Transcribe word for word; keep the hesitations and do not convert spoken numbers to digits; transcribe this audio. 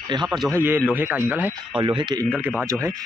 यहाँ पर जो है ये लोहे का एंगल है और लोहे के एंगल के बाद जो है।